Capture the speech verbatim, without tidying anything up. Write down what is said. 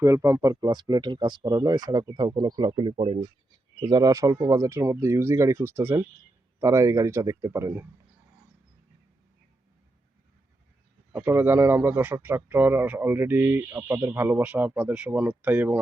Fuel pump আর clutch প্লেটের কাজ করানো, এছাড়া কোথাও কোনো খোলাখুলি পড়েনি। তো যারা স্বল্প বাজেটের মধ্যে ইউজি গাড়ি খুঁজতেছেন, তারা এই গাড়িটা দেখতে পারেন। আপনারা জানেন, আমরা যশোর ট্রাক্টর অলরেডি আপনাদের ভালোবাসা, আপনাদের শুভানুধ্যায়ী এবং।